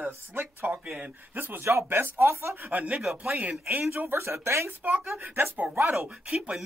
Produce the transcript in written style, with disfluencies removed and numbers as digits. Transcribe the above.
Slick talking. This was y'all best offer? A nigga playing Angel versus a thing sparker? Desperado, keep a